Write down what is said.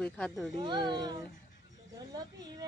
खादोड़ी है।